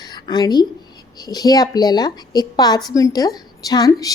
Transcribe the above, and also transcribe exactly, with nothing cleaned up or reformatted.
आणि हे आपल्याला एक पाच मिनटं छान.